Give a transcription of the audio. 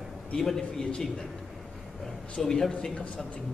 even if we achieve that. Right? So we have to think of something.